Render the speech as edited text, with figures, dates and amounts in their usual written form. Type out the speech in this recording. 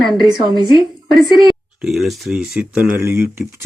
நன்றி சுவாமிஜி. ஒரு சிறிய ஸ்ரீ சித்தன் அருள் யூடியூப்.